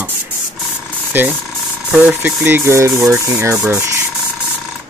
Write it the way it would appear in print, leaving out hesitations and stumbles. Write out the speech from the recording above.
Okay, perfectly good working airbrush.